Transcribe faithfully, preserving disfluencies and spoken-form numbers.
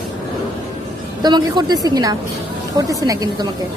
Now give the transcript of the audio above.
তোমাকে করতেছি কিনা? করতেছি না কিন্তু তোমাকে।